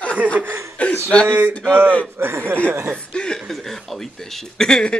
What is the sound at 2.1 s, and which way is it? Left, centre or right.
Speech, right.